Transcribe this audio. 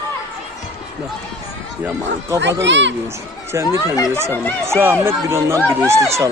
Bak. Yaman kafadan oynuyor. Kendi kendine çalma. Şu Ahmet bir ondan bilinçli çalma.